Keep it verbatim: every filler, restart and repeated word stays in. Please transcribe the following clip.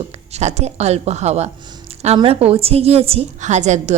সাথে অল্প হাওয়া। আমরা পৌঁছে গিয়েছি হাজারদুয়ারি।